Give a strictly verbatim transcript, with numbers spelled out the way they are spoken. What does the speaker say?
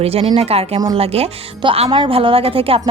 জানি না কার কেমন লাগে, তো আমার ভালো লাগা থেকে আপনার।